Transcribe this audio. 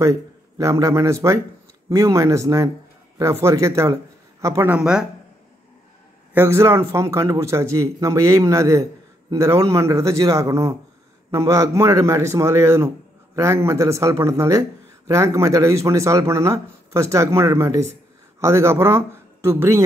5 lambda minus 5 mu minus 9 rough ஒர்க்கே தேவையில்ல. அப்போ நம்ம எக்ஸலான் ஃபார்ம் கண்டுபிடிச்சாச்சு. நம்ம எய்ம் என்னது? இந்த ரவுண்ட் பண்ணுறதை ஜீரோ ஆக்கணும். நம்ம அக்மெண்டட் மேட்ரிக்ஸ் முதல்ல எழுதணும். ரேங்க் மெத்தடை சால்வ் பண்ணதுனாலே ரேங்க் மெத்தடை யூஸ் பண்ணி சால்வ் பண்ணோன்னா first augmented matrix, அதுக்கப்புறம் டு பிரிங்.